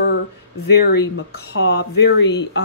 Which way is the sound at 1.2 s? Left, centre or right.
Left.